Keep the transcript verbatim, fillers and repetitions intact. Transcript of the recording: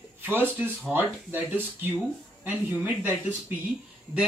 First is hot, that is Q, and humid, that is P. Then